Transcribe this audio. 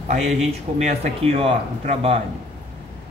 Aí a gente começa aqui, ó, o trabalho.